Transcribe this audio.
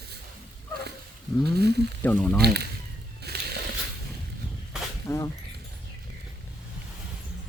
เจ้าหนูน้อย อ้าว